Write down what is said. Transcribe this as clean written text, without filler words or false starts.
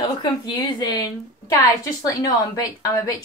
So confusing. Guys, just to let you know, I'm a bit.